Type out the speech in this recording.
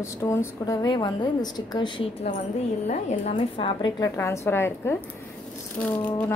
Stones கூடவே வந்து இந்த ஸ்டிக்கர் ஷீட்டில் வந்து இல்லை, எல்லாமே ஃபேப்ரிக்கில் ட்ரான்ஸ்ஃபர் ஆகிருக்கு. ஸோ.